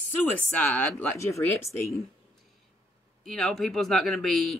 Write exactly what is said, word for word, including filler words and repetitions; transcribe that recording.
Suicide like Jeffrey Epstein. You know, people's not gonna be